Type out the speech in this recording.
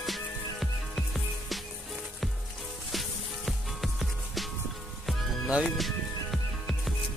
No.